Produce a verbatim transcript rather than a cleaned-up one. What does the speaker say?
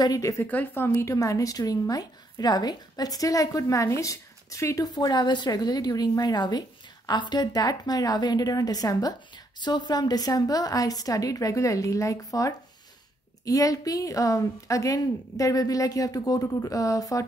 Very difficult for me to manage during my Rawe, but still I could manage three to four hours regularly during my Rawe. After that, my Rawe ended around December. So from December, I studied regularly, like for E L P, um, again, there will be like you have to go to, to uh, for